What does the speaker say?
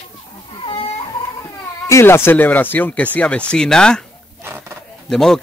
Y la celebración que se avecina. De modo que